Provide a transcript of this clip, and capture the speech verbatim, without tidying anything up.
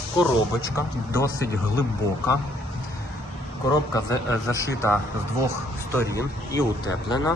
Коробочка досить глибока. Коробка зашита з двох сторін і утеплена.